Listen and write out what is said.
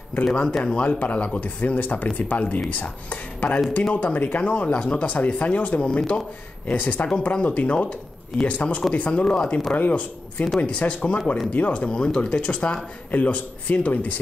Relevante anual para la cotización de esta principal divisa. Para el T-Note americano, las notas a 10 años, de momento se está comprando T-Note y estamos cotizándolo a tiempo real en los 126,42. De momento el techo está en los 127.